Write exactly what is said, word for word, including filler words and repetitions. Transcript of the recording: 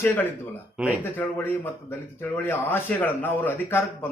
ಆಶಯಗಳಿದ್ವಲ್ಲ, ರೈತ ಚಳವಳಿ ಮತ್ತು ದಲಿತ ಚಳವಳಿಯ ಆಶಯಗಳನ್ನ ಅವರು ಅಧಿಕಾರಕ್ಕೆ ಬಂದ.